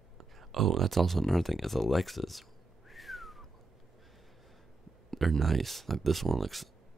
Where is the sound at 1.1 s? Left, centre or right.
Centre.